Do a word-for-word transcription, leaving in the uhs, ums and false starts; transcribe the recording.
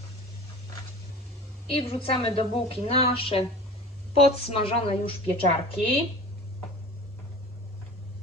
I wrzucamy do bułki nasze podsmażone już pieczarki.